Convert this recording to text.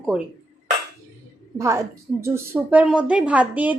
করি। ভাত স্যুপের মধ্যেই ভাত দিয়ে।